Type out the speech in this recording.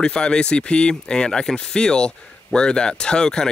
45 ACP, and I can feel where that toe kind of